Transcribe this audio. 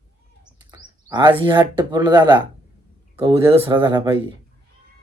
आज ही हट्ट पूर्ण झाला का उद्या दुसरा झाला पाहिजे.